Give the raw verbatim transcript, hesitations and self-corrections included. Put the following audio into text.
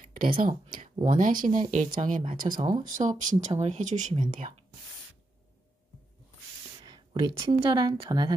그래서 원하시는 일정에 맞춰서 수업 신청을 해주시면 돼요. 우리 친절한 전화.